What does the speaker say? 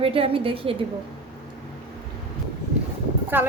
এটা আমি দেখিয়ে দিব। কালো।